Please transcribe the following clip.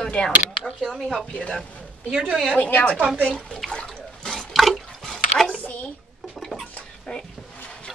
Go down. Okay, let me help you then. You're doing it. Wait, now it's pumping. I see. Right.